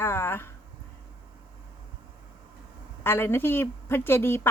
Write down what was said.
อะไรนะที่พระเจดีย์